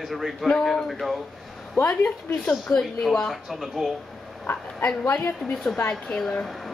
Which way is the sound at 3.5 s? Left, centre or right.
Centre.